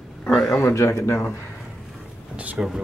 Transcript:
All right, I'm gonna jack it down. Just go real.